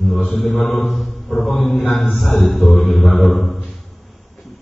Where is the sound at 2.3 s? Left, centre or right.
Centre.